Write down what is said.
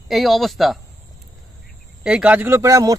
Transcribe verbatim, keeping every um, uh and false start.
এই অবস্থা, এই গাছগুলো প্রায়।